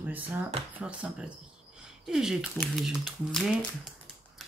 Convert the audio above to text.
Trouvé ça fort sympathique. Et j'ai trouvé.